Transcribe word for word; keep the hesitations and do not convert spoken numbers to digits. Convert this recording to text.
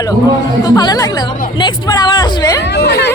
খুব ভালো লাগলো। নেক্সট বার আবার আসবে।